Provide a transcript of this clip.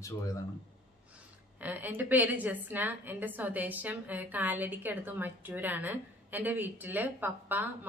പോയതാണ്. എന്റെ പേര് ജസ്ന. എന്റെ സ്വദേശം കാലടിക്കടുത്ത് മറ്റൂരാണ്. എന്റെ വീട്ടിൽ പപ്പ,